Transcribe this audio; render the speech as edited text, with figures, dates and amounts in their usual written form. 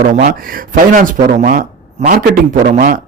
போகிறோமா, ஃபைனான்ஸ் போகிறோமா, மார்க்கெட்டிங் போகிறோமா?